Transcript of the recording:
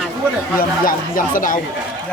ยำสะเดา